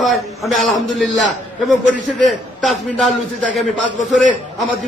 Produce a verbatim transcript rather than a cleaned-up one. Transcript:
হয় আমি আলহামদুলিল্লাহ। এবং পরিশেষে তাসমিন লুচি, যাকে আমি পাঁচ বছরে আমার।